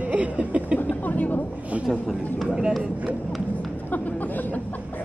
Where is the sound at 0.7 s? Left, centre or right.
Left.